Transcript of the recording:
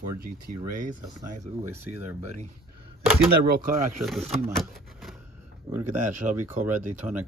Ford GT Race. That's nice. Ooh, I see you there, buddy. I seen that real car actually at the SEMA. Look at that Shelby Cobra Daytona.